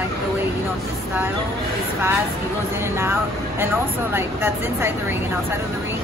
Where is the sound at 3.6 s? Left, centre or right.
Centre.